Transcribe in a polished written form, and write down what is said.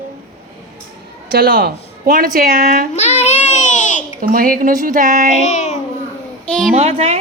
ચલો, કોણ છે આ? તો મહેકનું શું થાય? મ થાય.